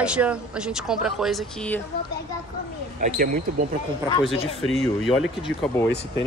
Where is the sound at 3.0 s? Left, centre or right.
Right.